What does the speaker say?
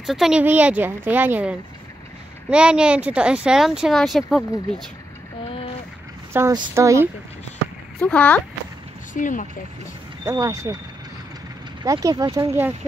Co to nie wyjedzie? To ja nie wiem. No ja nie wiem, czy to eszelon, czy mam się pogubić. Co on stoi? Ślimak jakiś. Słucham? Ślimak jakiś. No właśnie. Takie pociągi jak